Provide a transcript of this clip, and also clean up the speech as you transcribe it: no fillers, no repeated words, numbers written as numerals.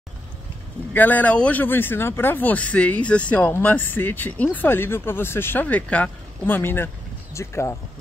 Galera, hoje eu vou ensinar pra vocês, assim, ó, um macete infalível pra você chavecar uma mina de carro.